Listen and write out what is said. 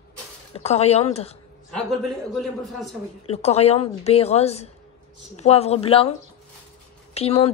Le coriandre. ها قول لهم بالفرنساويه. Le coriandre, baie rose, poivre blanc, piment.